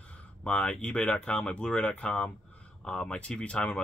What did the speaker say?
My eBay.com, my Blu-ray.com, my TV Time, and my